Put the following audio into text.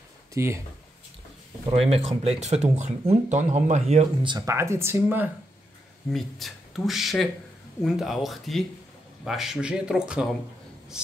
Die Räume komplett verdunkeln. Und dann haben wir hier unser Badezimmer mit Dusche und auch die Waschmaschine trocken haben.